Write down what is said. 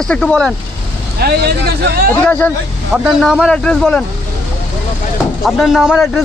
একটু বলেন, এদিকে আসেন। আপনার নাম আর অ্যাড্রেস বলেন, আপনার নাম আর অ্যাড্রেস।